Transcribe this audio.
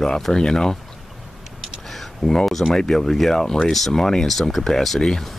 Offer, you know. Who knows, I might be able to get out and raise some money in some capacity.